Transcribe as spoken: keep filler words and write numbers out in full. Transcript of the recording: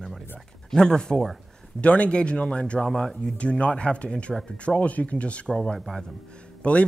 Their money back. Number four, don't engage in online drama. You do not have to interact with trolls. You can just scroll right by them. Believe